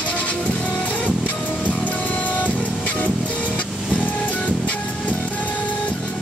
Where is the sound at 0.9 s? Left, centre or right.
Left.